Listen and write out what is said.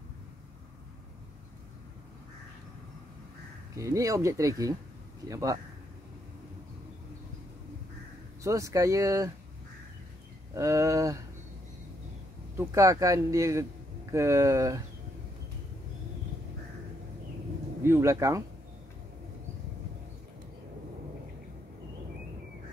Okey, ini objek tracking. Okey, nampak? So saya tukarkan dia ke view belakang.